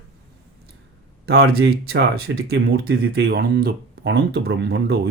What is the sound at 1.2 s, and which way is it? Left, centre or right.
Speech, right.